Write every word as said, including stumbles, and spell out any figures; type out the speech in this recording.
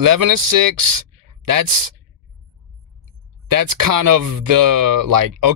eleven and six. That's, that's kind of the, like,